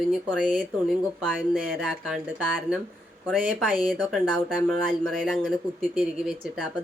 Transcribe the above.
ഇനി കുറേ തുണിയും കുപ്പായം നേരാക്കാണ്ട്, കാരണം കുറേ പഴയതൊക്കെ ഉണ്ടാവും നമ്മൾ അൽമറയിൽ അങ്ങനെ കുത്തി തിരുകി വെച്ചിട്ട്. അപ്പോൾ.